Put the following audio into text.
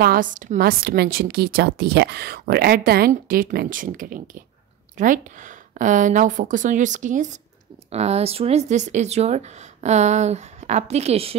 Last must mention की जाती है और at the end date mention करेंगे, right? Now focus on your screens, students. This is your application.